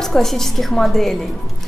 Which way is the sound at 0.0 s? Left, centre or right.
Centre.